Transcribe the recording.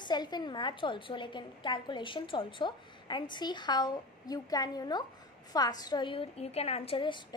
Self in maths also, like in calculations also, and see how you can, faster you can answer this.